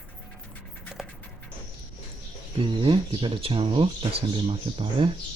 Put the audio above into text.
ပြီးရင်ဒီဘက်တစ်ခြမ်းကိုတပ်ဆင်ပေးမှာဖြစ်ပါတယ်။